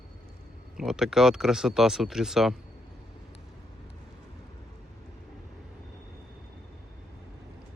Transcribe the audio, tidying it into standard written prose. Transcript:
Вот така от красота с утреца.